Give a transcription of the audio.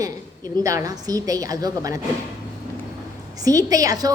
இருந்தாலாம் Sita அசோகவனத்தில். Seethai.